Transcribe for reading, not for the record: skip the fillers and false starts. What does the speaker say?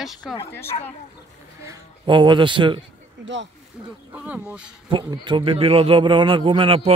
Teška. Ovo da se... Da. Da, može. To bi bila dobra ona gumena.